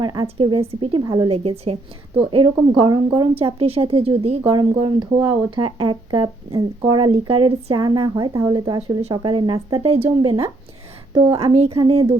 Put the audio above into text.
আজকের রেসিপিটি ভালো লেগেছে। তো এরকম গরম গরম চাপটির সাথে যদি গরম গরম ধোয়া ওঠা এক কাপ কড়া লিকারের চা না হয়, তাহলে তো আসলে সকালের নাস্তাটাই জমবে না। তো আমি এখানে দু